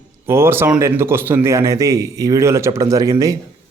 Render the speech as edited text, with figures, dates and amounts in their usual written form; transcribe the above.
Over sound ఎందుకు వస్తుంది అనేది ఈ వీడియోలో చెప్పడం జరిగింది.